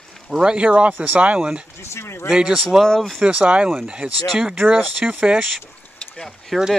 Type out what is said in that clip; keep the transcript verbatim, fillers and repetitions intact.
We're right here off this island. They just love this island. It's yeah, two drifts, yeah. two fish. Yeah. Here it is.